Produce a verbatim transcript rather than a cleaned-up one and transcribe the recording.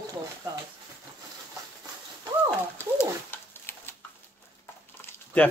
Cards. Oh, cool.